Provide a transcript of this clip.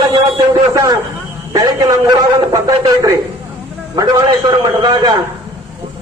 ಇವತ್ತಿನ ದಿವಸ ಬೆಳಿಗ್ಗೆ ನಮ್ಮ ಊರಾಗ ಒಂದು ಪದ್ಧತಿ ಐತ್ರಿ, ಮಡಿವಾಳೇಶ್ವರ ಮಠದಾಗ.